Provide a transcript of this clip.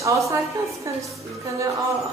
Aushalten, das kann ja auch.